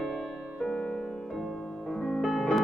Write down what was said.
(no speech)